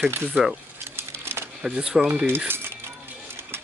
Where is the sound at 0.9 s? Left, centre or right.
Right.